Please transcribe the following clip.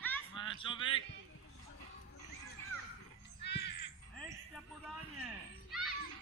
Pomarańczowy. Ekstra podanie.